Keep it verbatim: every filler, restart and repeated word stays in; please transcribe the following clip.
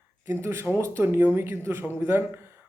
কিন্তু সমস্ত নিয়মই কিন্তু সংবিধান।